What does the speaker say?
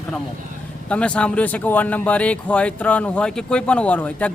ક્રમો તમે સાંભળ્યું છે કે વોર્ડ નંબર 1 હોય, 3 હોય કે કોઈ પણ વોર્ડ હોય, ત્યાં.